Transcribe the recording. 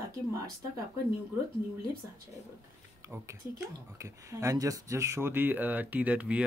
ताकि मार्च तक आपका new growth, new leaves आ जाए बोल। Okay. ठीक है? Okay. And just show the tea that we